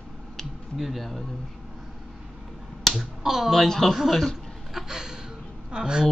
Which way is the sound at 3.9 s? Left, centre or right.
Centre.